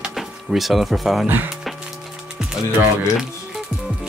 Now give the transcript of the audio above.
Reselling for 500. Are these all good?